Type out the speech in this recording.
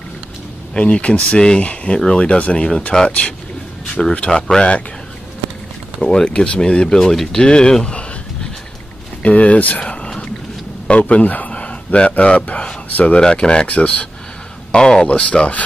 And you can see it really doesn't even touch the rooftop rack. But what it gives me the ability to do is open that up so that I can access all the stuff.